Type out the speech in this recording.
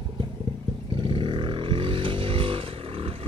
(no speech)